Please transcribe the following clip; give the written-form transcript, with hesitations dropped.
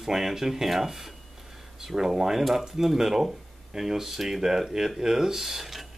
Flange in half. So we're going to line it up in the middle, and you'll see that it is